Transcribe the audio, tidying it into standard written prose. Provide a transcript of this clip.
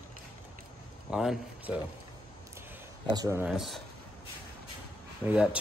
line, so that's real nice. We got